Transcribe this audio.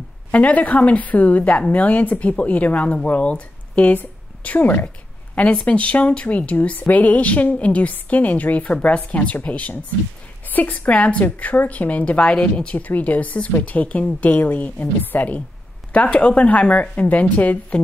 Another common food that millions of people eat around the world is turmeric, and it's been shown to reduce radiation-induced skin injury for breast cancer patients. 6 grams of curcumin divided into 3 doses were taken daily in the study. Dr. Oppenheimer invented the